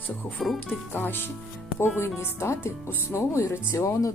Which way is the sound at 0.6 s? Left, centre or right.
Left.